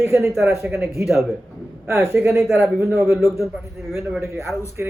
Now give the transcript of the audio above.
সেখানেই তারা সেখানে ঘি ঢালবে। হ্যাঁ, সেখানেই তারা বিভিন্নভাবে লোকজন পাঠিয়ে দেবে, বিভিন্নভাবে এটাকে আরো উস্কে।